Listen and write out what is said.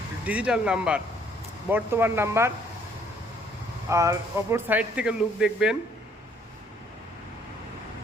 Digital number, বর্তমান number. আর অপর side থেকে লুক দেখবেন।